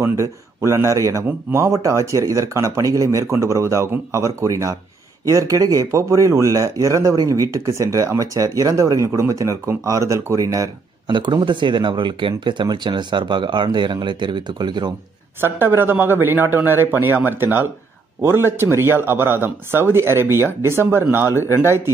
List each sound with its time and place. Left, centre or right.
0.0 s speech: right
11.1 s speech: right
15.4 s a man's voice: right